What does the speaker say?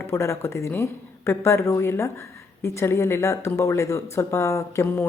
Powder ಹಾಕೋತಿದ್ದೀನಿ. Pepper ಎಲ್ಲ ಈ ಚಳಿಯಲ್ಲೆಲ್ಲ ತುಂಬ ಒಳ್ಳೆಯದು. ಸ್ವಲ್ಪ ಕೆಮ್ಮು.